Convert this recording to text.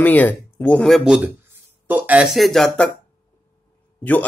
है वो हुए बुध। तो ऐसे जातक जो।